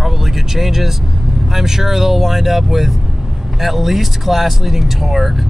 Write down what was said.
Probably good changes. I'm sure they'll wind up with at least class-leading torque.